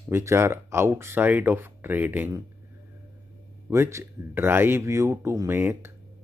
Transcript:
which are outside of trading, which drive you to make